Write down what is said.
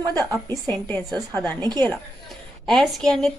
කොහොමද අපි sentences හදන්නේ කියලා. As කියන්නේ.